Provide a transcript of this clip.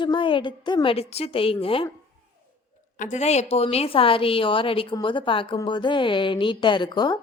கொஞ்சமாக எடுத்து மடித்து தைங்க. அதுதான் எப்போவுமே சாரி ஓரம் அடிக்கும்போது பார்க்கும்போது நீட்டாக இருக்கும்.